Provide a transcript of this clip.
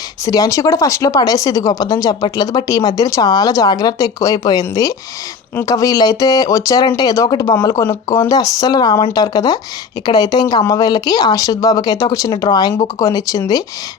శ్రేయాంశి కూడా ఫస్ట్లో పడేసి ఇది గొప్పదని చెప్పట్లేదు, బట్ ఈ మధ్యన చాలా జాగ్రత్త ఎక్కువైపోయింది. ఇంకా వీళ్ళైతే వచ్చారంటే ఏదో ఒకటి బొమ్మలు కొనుక్కుంది అస్సలు రామంటారు కదా. ఇక్కడైతే ఇంకా అమ్మ వీళ్ళకి ఆశ్రిత్ బాబుకి అయితే ఒక చిన్న డ్రాయింగ్ బుక్ కొనిచ్చింది.